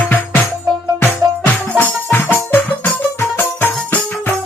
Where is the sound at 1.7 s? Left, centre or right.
Left.